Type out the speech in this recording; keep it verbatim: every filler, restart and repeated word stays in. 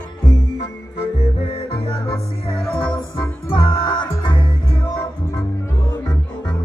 Y que le pedí a los cielos pa' que yo pronto.